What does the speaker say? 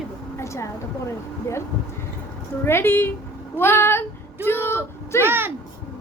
আচ্ছা, ওটা পরে দেন। তো রেডি, 1 2 3।